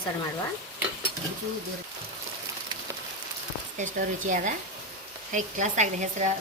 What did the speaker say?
Serve ಮಾಡುವ. ಎಷ್ಟೋ ರುಚಿಯಾದ ಹೈ ಕ್ಲಾಸ್ ಆಗಿದೆ ಹೆಸರು.